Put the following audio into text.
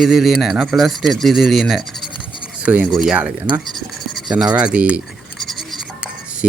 သေးလေးနဲ့နော် plastic သေးသေးလေးနဲ့ဆိုရင်ကိုရတယ်ဗျနော်ကျွန်တော်ကဒီ